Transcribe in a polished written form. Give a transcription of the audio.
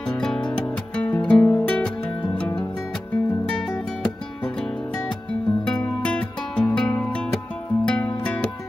(no speech)